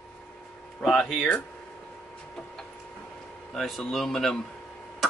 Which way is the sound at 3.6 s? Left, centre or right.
Centre.